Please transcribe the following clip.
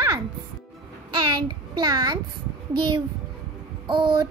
Plants. And plants give